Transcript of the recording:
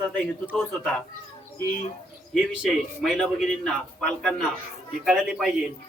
हेतू तोच होता की हे विषय महिला भगिनींना, पालकांना हे कळाले पाहिजे.